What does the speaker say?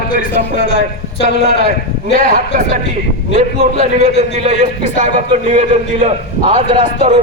वारकरी संप्रदाय चालणार आहे. न्याय हक्कासाठी नेकनूरला निवेदन दिलं, SP साहेबाकडे निवेदन दिलं. आज रास्ता.